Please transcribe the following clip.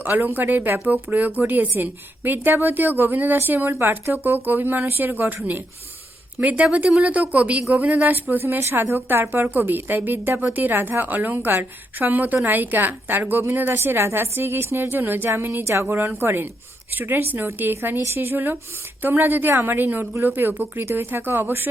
অলঙ্কারের ব্যাপক প্রয়োগ ঘটিয়েছেন। বিদ্যাপতি ও গোবিন্দদাসের মূল পার্থক্য কবি মানুষের গঠনে। বিদ্যাপতি মূলত কবি, গোবিন্দদাস প্রথমে সাধক, তারপর কবি। তাই বিদ্যাপতি রাধা অলঙ্কার সম্মত নায়িকা, তার গোবিন্দদাসের রাধা শ্রীকৃষ্ণের জন্য যামিনী জাগরণ করেন। স্টুডেন্টস, নোটটি এখানেই শেষ হলো। তোমরা যদি আমার এই নোটগুলো পেয়ে উপকৃত হয়ে থাকো, অবশ্যই।